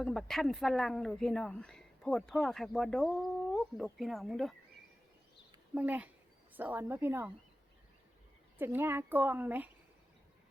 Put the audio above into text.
บิ่งบักทันฝรั่งดูพี่น้อง โพดพ้อคักบ่ ดกดกพี่น้อง มึงดู มึงแน่ สะออนบ่พี่น้อง จนง่ากองไหม